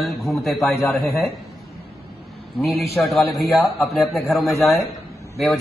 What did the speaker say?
घूमते पाए जा रहे हैं। नीली शर्ट वाले भैया अपने अपने घरों में जाएं। बेवजह।